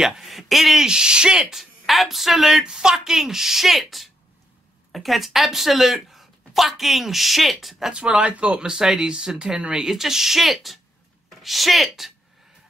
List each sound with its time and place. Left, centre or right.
0.0 s speech: centre
0.8 s speech: centre
1.6 s speech: centre
7.9 s speech: right; by 12.1 s centre